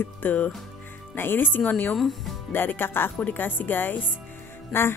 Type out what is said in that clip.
Tuh. Nah, ini Syngonium dari kakak aku dikasih guys. Nah,